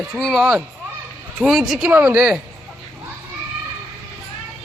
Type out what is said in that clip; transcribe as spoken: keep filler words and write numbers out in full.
종이만. 종이 찍기만 하면 돼.